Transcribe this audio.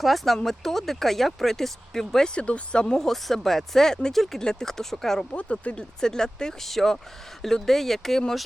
Класна методика, як пройти співбесіду в самого себе. Це не тільки для тих, хто шукає роботу, це для тих, що людей, які, можливо,